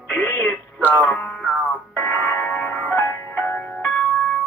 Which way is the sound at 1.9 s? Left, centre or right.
Left.